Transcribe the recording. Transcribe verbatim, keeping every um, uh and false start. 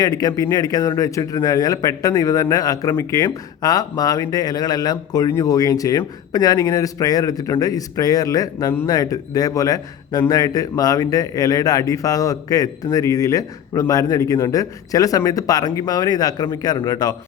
അടിക്കാം പിന്നെ അടിക്കാന്ന് പറഞ്ഞിട്ട് വെച്ചിട്ടിരുന്ന് കഴിഞ്ഞാൽ പെട്ടെന്ന് ഇവ തന്നെ ആക്രമിക്കുകയും ആ മാവിന്റെ ഇലകളെല്ലാം കൊഴിഞ്ഞു പോവുകയും ചെയ്യും. അപ്പോൾ ഞാനിങ്ങനെ ഒരു സ്പ്രെയർ എടുത്തിട്ടുണ്ട്. ഈ സ്പ്രെയറിൽ നന്നായിട്ട് ഇതേപോലെ നന്നായിട്ട് മാവിന്റെ ഇലയുടെ അടിഭാഗമൊക്കെ എത്തുന്ന രീതിയിൽ നമ്മൾ മരുന്നടിക്കുന്നുണ്ട്. ചില സമയത്ത് പറങ്കി മാവിനെ ഇത് ആക്രമിക്കാറുണ്ട് കേട്ടോ.